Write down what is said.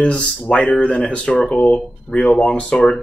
It is lighter than a historical real longsword.